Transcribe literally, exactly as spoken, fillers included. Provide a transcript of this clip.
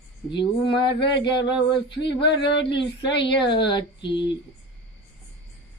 जीव माझा गेला वसवी भरली सयाची.